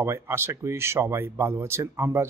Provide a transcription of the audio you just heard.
সবাই আশা করি সবাই ভালো আছেন। আমরা।